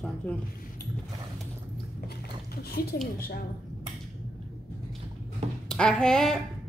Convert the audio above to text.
She taking a shower. I had.